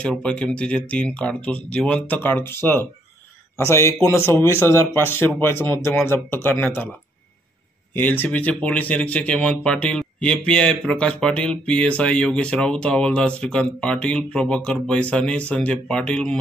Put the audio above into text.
रुपये किमतीचे तीन काडतूस जिवंत काडतूससह असा एकूण 26,500 रुपयाचा मुद्देमाल जप्त करण्यात आला. एलसीबीचे पोलीस निरीक्षक Hemant Patil, API Prakash Patil, PSI Yogesh Raut, हवालदार श्रीकांत पाटील, प्रभाकर बैसाने, संजय पाटील.